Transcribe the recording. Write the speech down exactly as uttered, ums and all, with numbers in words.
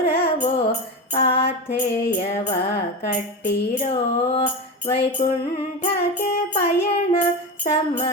ಪಾಥೇಯವ ಕಟ್ಟಿರೋ, ವೈಕುಂಠಕ್ಕೆ ಪಯಣ ಸಮ್ಮ.